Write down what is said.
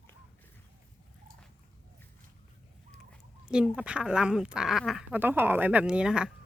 อินทผลัมจ้าเราต้องห่อไว้แบบนี้นะคะ